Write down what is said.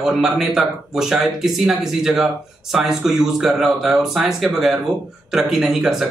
और मरने तक वो शायद किसी ना किसी जगह साइंस को यूज़ कर रहा होता है और साइंस के बगैर वो तरक्की नहीं कर सकता।